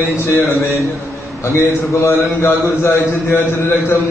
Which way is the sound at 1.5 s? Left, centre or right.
Left.